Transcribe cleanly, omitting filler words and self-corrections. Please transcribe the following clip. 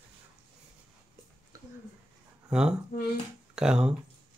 ହଁ, काय? ହଁ।